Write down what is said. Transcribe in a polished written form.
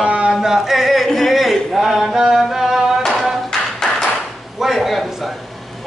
Na, hey, hey, hey, na, na, na, na. Wait, I got this side.